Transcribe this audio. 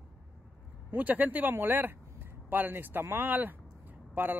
Mucha gente iba a moler para el nixtamal, para